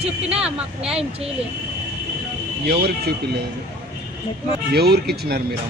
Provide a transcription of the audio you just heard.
చెప్పినా మాకు న్యాయం చేయలేదు. ఎవరికి చూపిలేదు? ఎవరికి ఇచ్చినారు మీరు?